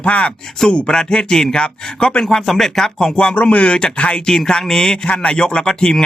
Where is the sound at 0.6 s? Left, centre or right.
Centre.